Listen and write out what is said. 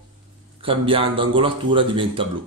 Cambiando angolatura diventa blu.